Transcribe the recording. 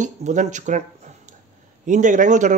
புதன், சுக்கிரன் இந்த கிரகங்கள் தொடர்பு.